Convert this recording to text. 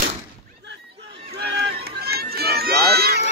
Come on, guys.